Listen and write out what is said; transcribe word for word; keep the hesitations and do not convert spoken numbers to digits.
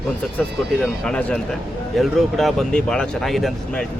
ಒಂದು ಸಕ್ಸಸ್ ಕೊಟ್ಟಿದೆ ನಮ್ಮ ಕನ್ನಡ ಜನತೆ. ಎಲ್ಲರೂ ಕೂಡ ಬಂದು ಭಾಳ ಚೆನ್ನಾಗಿದೆ ಅಂತ ಸಿನಿಮಾ ಹೇಳ್ತೀನಿ.